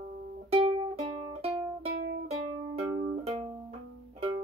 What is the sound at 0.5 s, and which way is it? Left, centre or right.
Music, right.